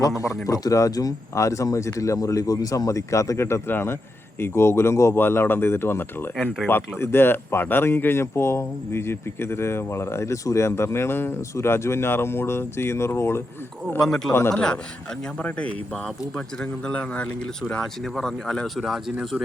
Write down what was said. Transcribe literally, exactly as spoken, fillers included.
എന്ന് പറഞ്ഞിട്ടുണ്ടാവും. പൃഥ്വിരാജും ആരും സമ്മതിച്ചിട്ടില്ല, മുരളി ഗോപി സമ്മതിക്കാത്ത ഘട്ടത്തിലാണ് ഈ ഗോകുലം ഗോപാലൻ അവിടെ എന്ത് ചെയ്തിട്ട് വന്നിട്ടുള്ളത്. എൻട്രി പ- ഇത് പടം ഇറങ്ങിക്കഴിഞ്ഞപ്പോ ബി ജെ പിക്കെതിരെ വളരെ, അതിൽ സുരേന്ദ്രനെയാണ് സുരാജ് വെഞ്ഞാറമ്മൂട് ചെയ്യുന്ന ഒരു റോള് വന്നിട്ടുള്ളത്. അല്ല, ഞാൻ പറയട്ടെ, ഈ ബാബു ബജ്രംഗ് ദളാണ് അല്ലെങ്കിൽ സുരാജിനെ പറഞ്ഞു, അല്ല സുരാജിനെ.